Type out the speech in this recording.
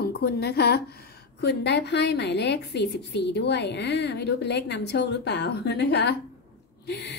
ของคุณนะคะ คุณได้ไพ่หมายเลข 44 ด้วยไม่รู้เป็นเลขนำโชคหรือเปล่านะคะ